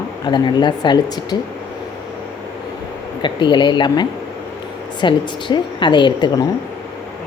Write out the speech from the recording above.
அதை நல்லா சலிச்சிட்டு, கட்டிகளே இல்லாமல் சலிச்சிட்டு அதை எடுத்துக்கணும்.